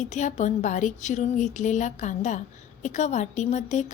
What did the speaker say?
इथे आपण बारीक चिरून घेतलेला कांदा एका वाटीमध्ये.